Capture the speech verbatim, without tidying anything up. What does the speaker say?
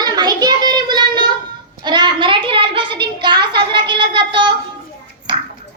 माहिती आहे का रे मुलांना, रा- मराठी राजभाषा दिन का साजरा केला जातो?